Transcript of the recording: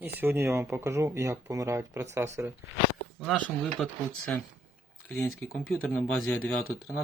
І сьогодні я вам покажу, як помирають процесори. У нашому випадку це клієнтський комп'ютер на базі i9.